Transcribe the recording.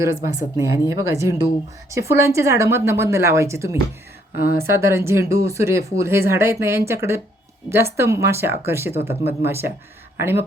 गरज भासत नाही. आणि हे बघा झेंडू, असे फुलांचे झाडं मधनं मधनं लावायचे तुम्ही. साधारण झेंडू, सूर्यफूल हे झाडं आहेत ना, यांच्याकडे जास्त माशा आकर्षित होतात, मधमाशा. आणि मग.